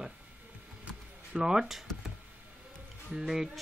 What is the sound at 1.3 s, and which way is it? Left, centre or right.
Speech, centre.